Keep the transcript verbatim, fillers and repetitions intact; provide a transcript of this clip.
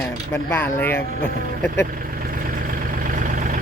บ้านๆเลยครับ